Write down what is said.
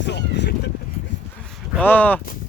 아.